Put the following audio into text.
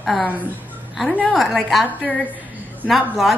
I don't know, like after not vlogging.